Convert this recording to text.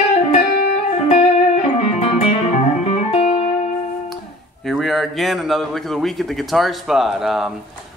Here we are again, another lick of the week at the Guitar Spot.